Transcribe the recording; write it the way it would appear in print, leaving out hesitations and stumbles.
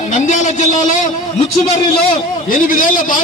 నంద్యాల జిల్లాలో ముచ్చుమర్రిలో 8 ఏళ్ల.